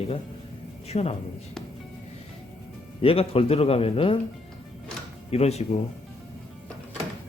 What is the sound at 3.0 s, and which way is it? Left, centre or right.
Speech, left.